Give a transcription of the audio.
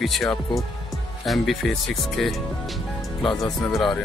पीछे आपको MB phase 6 के प्लाजास नज़र आ रहे हैं।